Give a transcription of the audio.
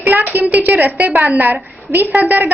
1 लाख किमतीचे रस्ते बांधणार, 20,000.